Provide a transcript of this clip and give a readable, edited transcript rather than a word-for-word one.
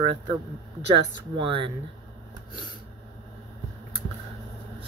The Just One.